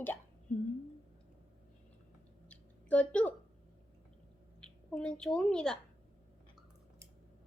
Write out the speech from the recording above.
이것도 보면 좋습니다.